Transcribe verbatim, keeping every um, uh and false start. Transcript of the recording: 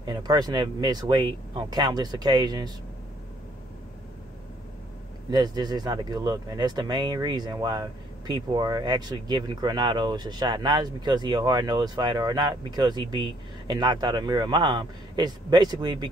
And a person that missed weight on countless occasions, this, this is not a good look, man. That's the main reason why people are actually giving Granados a shot. Not just because he a hard-nosed fighter or not because he beat and knocked out Amir Imam. It's basically because